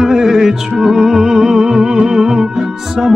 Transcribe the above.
Cveću, samo.